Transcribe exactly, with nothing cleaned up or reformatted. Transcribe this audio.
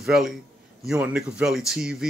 Nicovelli. You're on Nicovelli T V.